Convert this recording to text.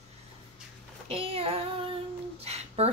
And